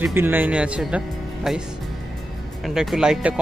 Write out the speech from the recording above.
999-এ আছে এটা প্রাইস। এটা একটু লাইটটা।